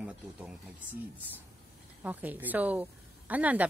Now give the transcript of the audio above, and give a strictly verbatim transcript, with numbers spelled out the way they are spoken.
Matutong mag-seeds. Okay. So, ano anda?